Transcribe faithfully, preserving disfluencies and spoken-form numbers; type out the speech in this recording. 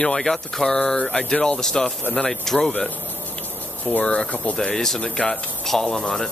You know, I got the car, I did all the stuff, and then I drove it for a couple days, and it got pollen on it.